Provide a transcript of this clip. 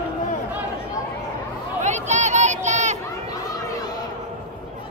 Võitle, võitle!